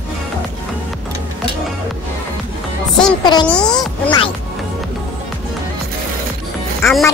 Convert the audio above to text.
シンプルにうまい。あんまり。